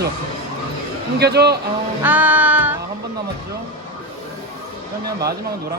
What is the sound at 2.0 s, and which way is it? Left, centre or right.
Speech, centre.